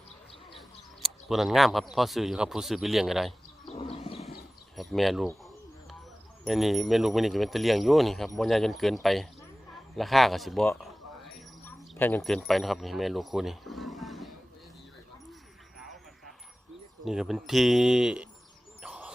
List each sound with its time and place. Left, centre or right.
1.3 s speech: centre
3.7 s wild animals: left
4.8 s speech: centre
6.4 s speech: centre
15.8 s a sound: centre
17.1 s speech: centre
18.8 s owl: centre